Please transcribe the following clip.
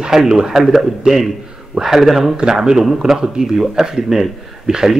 حل والحل ده قدامي والحل ده أنا ممكن اعمله وممكن اخد بيه، بيوقف لي دماغي، بيخليني.